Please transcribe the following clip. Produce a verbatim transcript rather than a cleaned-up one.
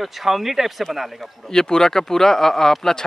छावनी टाइप से बना लेगा पूरा। ये पूरा का पूरा अपना।